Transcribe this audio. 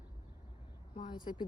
Маю цей.